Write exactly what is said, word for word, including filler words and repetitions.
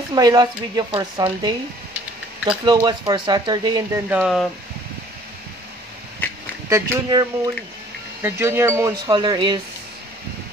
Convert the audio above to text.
This is my last video for Sunday. The flow was for Saturday, and then the the Junior Moon, the Junior Moon's color is.